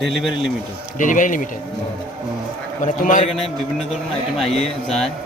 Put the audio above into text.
Delivery limited. Delivery limited. মানে তোমার এখানে বিভিন্ন ধরনের আইটেম আইয়ে যায়।